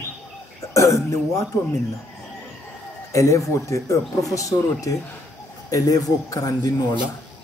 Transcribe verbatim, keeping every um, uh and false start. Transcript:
Ni wato min na élève te euh, professeur te élève karandino la.